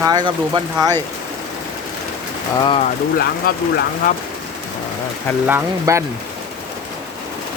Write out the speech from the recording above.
ท้ายครับดูบั้นท้าย ดูหลังครับดูหลังครับ แผ่นหลังแบน